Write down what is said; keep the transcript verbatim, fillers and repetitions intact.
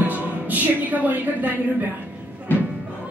Чем никого никогда не любя.